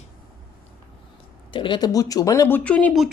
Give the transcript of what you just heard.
Tengok dia kata bucu. Mana bucu ni? Bucu.